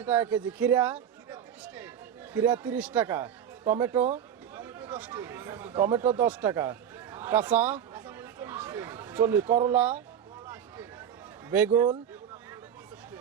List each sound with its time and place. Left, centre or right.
0.0 s speech: centre
11.7 s speech: centre